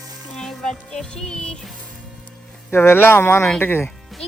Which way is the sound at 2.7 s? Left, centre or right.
Left.